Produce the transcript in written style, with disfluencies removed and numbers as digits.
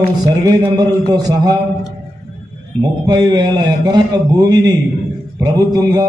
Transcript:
Survey నెంబర్లతో సహా 30,000 ఎకరాల భూమిని ప్రభుత్వంగా.